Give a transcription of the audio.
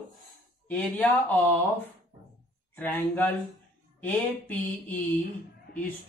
Area of triangle APE is